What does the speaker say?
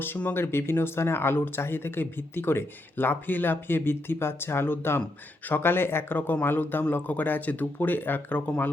পশ্চিমবঙ্গের বিভিন্ন স্থানে আলুর চাহিদাকে ভিত্তি করে লাফিয়ে লাফিয়ে বৃদ্ধি পাচ্ছে আলুর দাম। সকালে একরকম আলুর দাম লক্ষ্য করা যাচ্ছে, দুপুরে একরকম আলু।